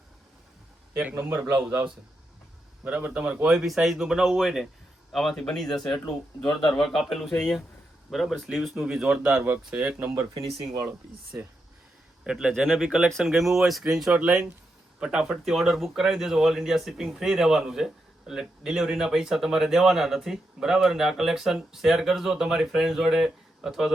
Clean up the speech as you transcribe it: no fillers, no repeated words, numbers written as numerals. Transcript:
એક number blouse આવશે, બરાબર? તમારે કોઈ બી સાઈઝનું બનાવવું હોય ને, આમાંથી બની જશે. એટલું જોરદાર વર્ક આપેલું છે અહીંયા, બરાબર? સ્લીવ્સનું બી જોરદાર વર્ક છે. એક નંબર ફિનિશિંગ વાળો પીસ છે. એટલે જેને બી કલેક્શન ગમ્યું હોય, સ્ક્રીનશોટ લઈને ફટાફટથી ઓર્ડર બુક કરાવી દેજો. All India shipping free રહેવાનું છે, એટલે ડિલિવરીના પૈસા તમારે દેવાના નથી, બરાબર? અને આ કલેક્શન શેર કરજો તમારી ફ્રેન્ડ જોડે અથવા તો.